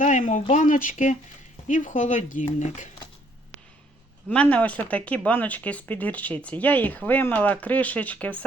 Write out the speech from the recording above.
Даємо в баночки і в холодильник. В мене ось отакі баночки з-під гірчиці. Я їх вимила, кришечки, все.